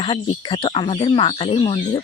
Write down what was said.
বিখ্যাত আমাদের মা কালীর মন্দিরে।